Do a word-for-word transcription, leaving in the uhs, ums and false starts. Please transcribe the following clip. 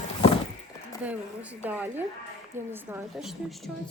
Дивимось далі. Я не знаю точно, що.